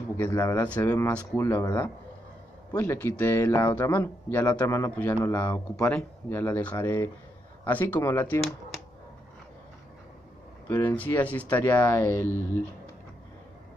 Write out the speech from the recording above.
Porque la verdad se ve más cool, la verdad. Pues le quité la otra mano. Ya la otra mano pues ya no la ocuparé, ya la dejaré así como la tengo. Pero en sí así estaría el.